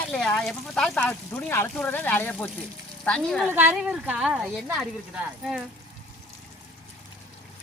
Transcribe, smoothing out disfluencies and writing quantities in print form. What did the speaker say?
இல்லையா? எப்ப பார்த்தாலும் துணி அழைச்சு விடுறதே வேலையா போச்சு. தண்ணி உங்களுக்கு அறிவு இருக்கா? என்ன அறிவு இருக்குதா? ஆ.